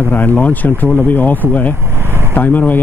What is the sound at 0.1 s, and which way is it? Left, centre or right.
Speech, left.